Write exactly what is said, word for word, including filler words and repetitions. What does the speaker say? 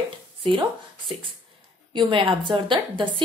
zero six. You may observe that the